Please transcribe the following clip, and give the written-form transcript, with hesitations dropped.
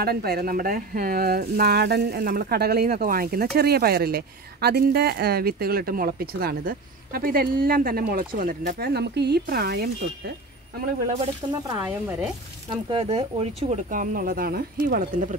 നാടൻ പയർ, നമ്മുടെ നാടൻ നമ്മൾ കടകളിൽ നിന്നൊക്കെ വാങ്ങിക്കുന്ന ചെറിയ പയറില്ലേ, അതിന്റെ വിത്തുകളിട്ട് മുളപ്പിച്ചതാണിത്. അപ്പോൾ ഇതെല്ലാം തന്നെ മുളച്ച് വന്നിട്ടുണ്ട്. അപ്പോൾ നമുക്ക് ഈ പ്രായം തൊട്ട് നമ്മൾ വിളവെടുക്കുന്ന പ്രായം വരെ നമുക്കത് ഒഴിച്ചു കൊടുക്കാം എന്നുള്ളതാണ് ഈ വളത്തിന്റെ.